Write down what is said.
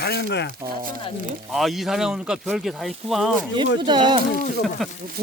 다른 거야. 아, 이 산에 오니까 별게 다 있구만. 예쁘다.